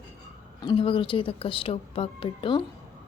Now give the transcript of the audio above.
ಇವಾಗ ರುಚಿಗೆ ತಕ್ಕಷ್ಟು ಉಪ್ಪು ಹಾಕ್ಬಿಟ್ಟು.